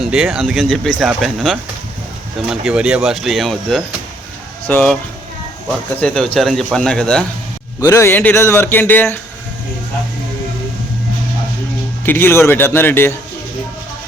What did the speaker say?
అండి, అందుకని చెప్పేసి ఆపాను. సో మనకి ఒడియా భాషలో ఏం వద్దు. సో వర్కర్స్ అయితే వచ్చారని చెప్పి అన్నా కదా. గురు ఏంటి ఈరోజు వర్క్ ఏంటి? కిటికీలు కూడా పెట్టేస్తున్నారేంటి?